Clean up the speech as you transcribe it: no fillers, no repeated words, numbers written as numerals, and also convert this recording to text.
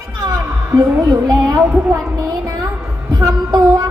ก่อน รู้อยู่แล้วทุกวันนี้นะทำตัว